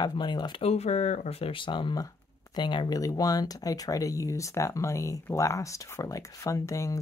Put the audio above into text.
Have money left over, or if there's some thing I really want, I try to use that money last for like fun things.